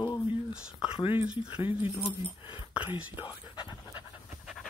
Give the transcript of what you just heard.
Dog, yes. Crazy, crazy doggy. Crazy dog.